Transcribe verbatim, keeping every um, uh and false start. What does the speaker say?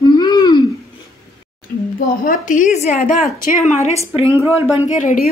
हम्म बहुत ही ज़्यादा अच्छे हमारे स्प्रिंग रोल बन के रेडी।